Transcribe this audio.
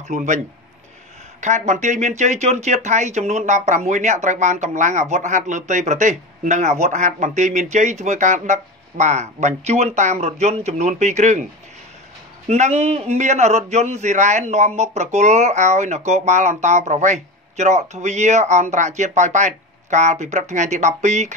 ខ្លួនវិញ។ ខេត្តបន្ទាយមានជ័យជនជាតិថៃចំនួន16នាក់ត្រូវបានកម្លាំងអាវុធហត្ថលើផ្ទៃប្រទេសនិងអាវុធហត្ថបន្ទាយមានជ័យធ្វើការដឹកបាទបញ្ជូនតាមរថយន្តចំនួន2គ្រឿងនិងមានរថយន្តស៊ីរ៉ែននាំមកប្រគល់ឲ្យនគរបាលអន្តោប្រវេសន៍ច្រកទ្វារអន្តរជាតិប៉ោយប៉ែតកាលពីព្រឹកថ្ងៃទី12។